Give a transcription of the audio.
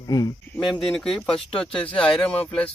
మేము దీనికి ఫస్ట్ వచ్చేసి ఐరమా ప్లస్.